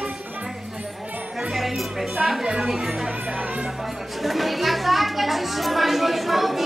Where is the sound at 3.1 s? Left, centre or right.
Right.